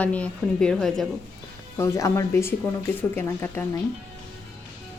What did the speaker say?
নিয়ে এখনই বের হয়ে যাব, আমার বেশি কোনো কিছু কেনাকাটা নাই।